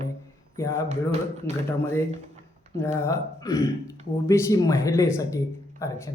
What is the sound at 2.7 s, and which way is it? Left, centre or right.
Speech, centre.